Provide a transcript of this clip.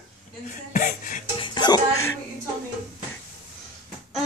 Vincent, tell Daddy what you told me.